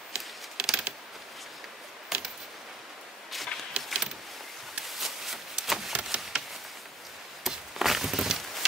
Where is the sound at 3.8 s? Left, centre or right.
Right.